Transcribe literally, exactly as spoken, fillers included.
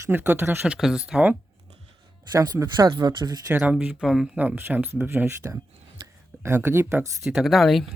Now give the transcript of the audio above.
Już mi tylko troszeczkę zostało. Chciałem sobie przerwę oczywiście robić, bo no, musiałem sobie wziąć ten Gripex i tak dalej.